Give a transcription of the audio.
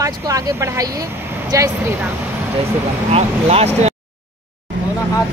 आवाज को आगे बढ़ाइए। जय श्री राम। जय श्री राम। लास्ट दोनों हाथ।